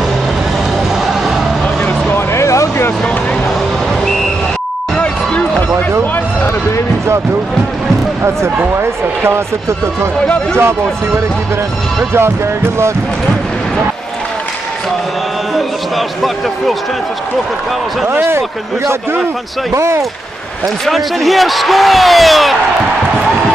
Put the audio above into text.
That'll get us going, eh? That'll get us going, eh? Right, Stu. Boy, dude. Had a baby. Good job, dude. That's it, boys. That's commencé tout. Good job, OC. Way to keep it in. Good job, Gary. Good luck. The Stars back to full strength as Croker gathers in this puck and moves up the left-hand side. Ball. And Jansen here, score!